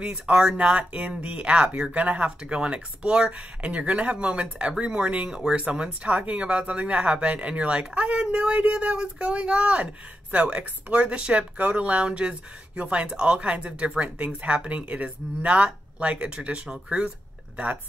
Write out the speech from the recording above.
Are not in the app. You're gonna have to go and explore, and you're gonna have moments every morning where someone's talking about something that happened and you're like, I had no idea that was going on. So explore the ship, go to lounges. You'll find all kinds of different things happening. It is not like a traditional cruise. That's